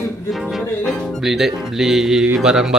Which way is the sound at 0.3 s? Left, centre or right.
Centre.